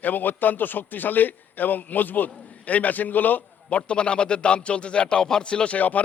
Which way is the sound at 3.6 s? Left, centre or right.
Left.